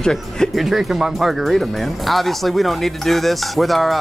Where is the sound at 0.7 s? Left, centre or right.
Centre.